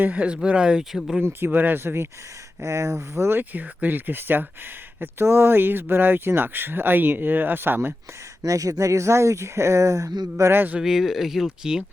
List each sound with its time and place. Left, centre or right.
0.1 s speech: right; by 1.2 s centre
1.2 s speech: right
1.5 s speech: right
2.6 s speech: right
3.3 s speech: right
4.9 s speech: right
8.8 s speech: right
10.5 s speech: right
10.8 s speech: centre